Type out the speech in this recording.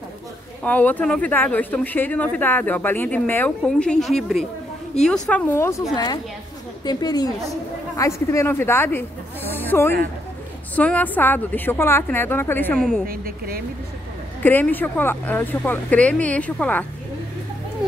Ó, outra novidade, hoje estamos cheios de novidade, ó, balinha de mel com gengibre. E os famosos, né, temperinhos. Ah, isso aqui também é novidade? Sonho assado, de chocolate, né, dona Clarice Mumu? Tem de creme e de chocolate. Creme e chocolate. Creme e chocolate.